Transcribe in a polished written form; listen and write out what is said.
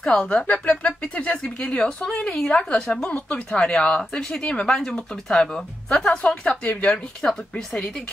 Kaldı. Löp löp löp bitireceğiz gibi geliyor. Sonuyla ilgili arkadaşlar, bu mutlu biter ya. Size bir şey diyeyim mi? Bence mutlu biter bu. Zaten son kitap diye biliyorum. İki kitaplık bir seriydi. İki